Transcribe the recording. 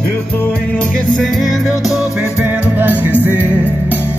Eu tô enlouquecendo, eu tô bebendo pra esquecer.